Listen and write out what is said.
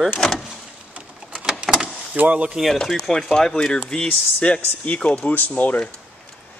You are looking at a 3.5 liter V6 EcoBoost motor.